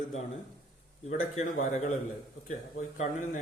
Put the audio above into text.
ഇതാണ്, ഇവിടൊക്കെയാണ് വരകളുള്ളത്. ഓക്കെ, അപ്പോൾ ഈ കണ്ണിന്.